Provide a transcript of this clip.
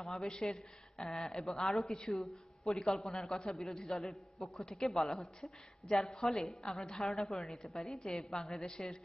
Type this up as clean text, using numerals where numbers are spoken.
সমাবেশের এবং আরো কিছু পরিকল্পনার কথা বিরোধী দলের পক্ষ থেকে বলা হচ্ছে, যার ফলে আমরা ধারণা করে নিতে পারি যে বাংলাদেশের।